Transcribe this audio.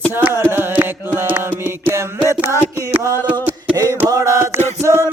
ছাড়া একলা আমি কেমনে থাকি ভালো, এই ভরা।